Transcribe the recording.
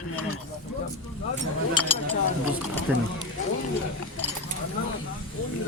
Buz pateni.